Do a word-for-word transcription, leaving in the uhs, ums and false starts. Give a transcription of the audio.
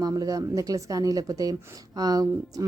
మామూలుగా నెక్లెస్ కానీ లేకపోతే.